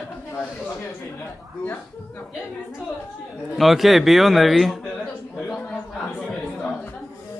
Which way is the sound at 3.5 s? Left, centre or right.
Centre.